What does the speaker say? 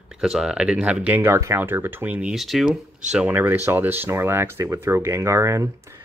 Because I didn't have a Gengar counter between these two, so whenever they saw this Snorlax, they would throw Gengar in.